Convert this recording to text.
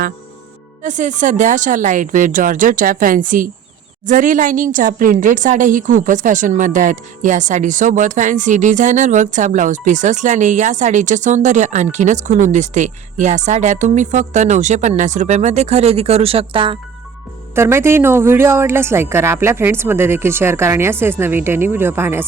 तसेच सध्या अशा लाईट वेट जॉर्जेटच्या फॅन्सी जरी लाइनिंगच्या प्रिंटेड साड्याही खूपच फॅशनमध्ये आहेत. या साडीसोबत फॅन्सी डिझायनर वर्कचा ब्लाऊज पीस असल्याने या साडीचे सौंदर्य आणखीनच खुलून दिसते. या साड्या तुम्ही फक्त 950 रुपयामध्ये खरेदी करू शकता. तर मैत्रिणींनो, व्हिडिओ आवडल्यास लाईक करा, आपल्या फ्रेंड्समध्ये देखील शेअर करा आणि असेच नवीन ट्रेंडिंग व्हिडिओ पाहण्यासाठी.